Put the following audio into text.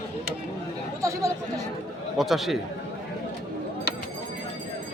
85।